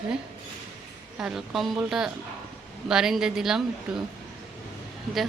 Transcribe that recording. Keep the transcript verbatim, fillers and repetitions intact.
আর কম্বলটা বারান্দায় দিলাম একটু।